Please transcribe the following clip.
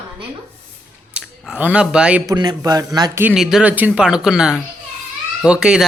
నేను. అవునబ్బా, ఇప్పుడు నాకు నిద్ర వచ్చింది, పండుకున్నా. ఓకే, ఇది.